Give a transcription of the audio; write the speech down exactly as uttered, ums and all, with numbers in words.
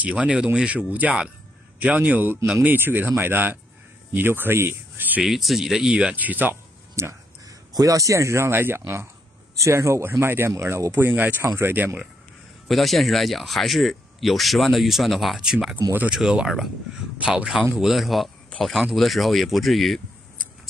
喜欢这个东西是无价的，只要你有能力去给他买单，你就可以随自己的意愿去造啊。回到现实上来讲啊，虽然说我是卖电摩的，我不应该唱衰电摩。回到现实来讲，还是有十万的预算的话，去买个摩托车玩吧。跑长途的时候，跑长途的时候也不至于。